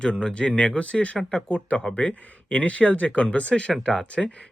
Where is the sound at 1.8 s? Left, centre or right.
Centre.